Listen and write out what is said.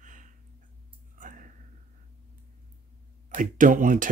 I don't want to